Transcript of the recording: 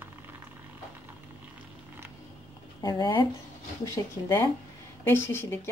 Evet, bu şekilde 5 kişilik.